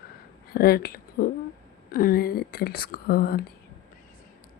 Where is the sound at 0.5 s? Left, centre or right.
Left.